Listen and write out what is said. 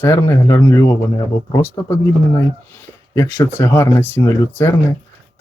Гранульованої або просто подрібненої. Якщо це гарне сіно люцерни,